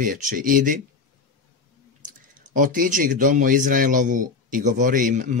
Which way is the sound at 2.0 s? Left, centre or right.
Right.